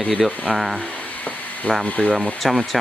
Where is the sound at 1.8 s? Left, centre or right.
Left.